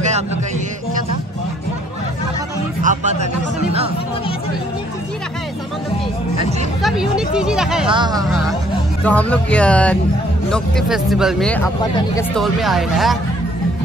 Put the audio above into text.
आप लोग का ये क्या था? आपातानी ना? हाँ जी, सब यूनिक चीज ही रखा है। हाँ। तो हम लोग नोक्ते फेस्टिवल में आपातानी के स्टॉल में आए हैं।